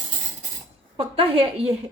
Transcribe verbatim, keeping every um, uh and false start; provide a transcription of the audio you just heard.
फक्त हे.